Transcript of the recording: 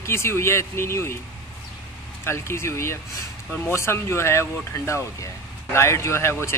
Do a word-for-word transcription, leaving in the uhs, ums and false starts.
हल्की सी हुई है, इतनी नहीं हुई, हल्की सी हुई है। और मौसम जो है वो ठंडा हो गया है, लाइट जो है वो चली।